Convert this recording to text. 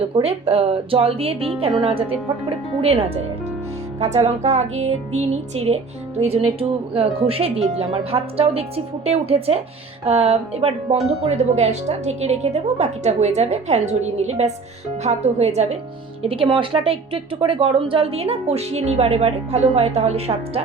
করে জল দিয়ে দিই, কেননা যাতে ফট করে পুড়ে না যায় আর কি। কাঁচা লঙ্কা আগে দিইনি চিড়ে, তো এই জন্য একটু ঘষে দিয়ে দিলাম। আর ভাতটাও দেখছি ফুটে উঠেছে। এবার বন্ধ করে দেবো গ্যাসটা, ঢেকে রেখে দেবো, বাকিটা হয়ে যাবে। ফ্যান ঝরিয়ে নিলে ব্যাস ভাতও হয়ে যাবে। এদিকে মশলাটা একটু একটু করে গরম জল দিয়ে না কষিয়ে নিই বারে বারে, ভালো হয় তাহলে স্বাদটা।